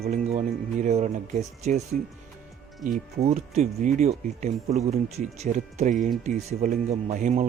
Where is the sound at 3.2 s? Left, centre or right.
Right.